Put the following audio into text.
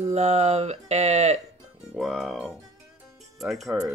Love it. Wow. That car